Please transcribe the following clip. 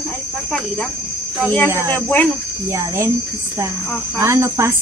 Ahí está calidad. Todavía se ve bueno. Y adentro está. Ajá. Ah, no pasa.